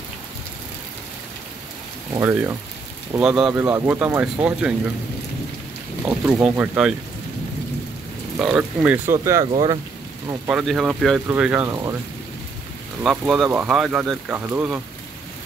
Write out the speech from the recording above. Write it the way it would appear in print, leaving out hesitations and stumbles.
Olha aí, ó. O lado da Lagoa tá mais forte ainda. Olha o trovão como é que tá aí. Da hora que começou até agora, não para de relampear e trovejar não, olha. Lá pro lado da barragem, lá da Cardoso, ó.